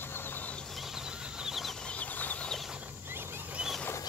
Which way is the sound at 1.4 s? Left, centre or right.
Centre.